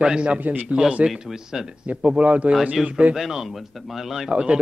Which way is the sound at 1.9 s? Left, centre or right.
Right.